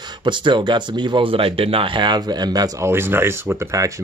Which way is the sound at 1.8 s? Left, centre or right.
Right.